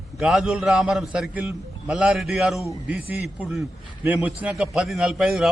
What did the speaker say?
గాజుల Ramaram circle Mallareddy గారు DC ఇప్పుడు మేము వచ్చినాక 10:45.